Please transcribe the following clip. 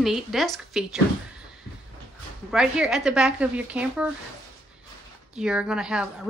Neat desk feature. Right here at the back of your camper, you're going to have a